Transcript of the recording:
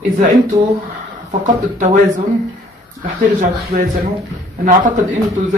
إذا أنتوا فقدتوا التوازن رح ترجعوا تتوازنوا. أنا أعتقد أنتوا.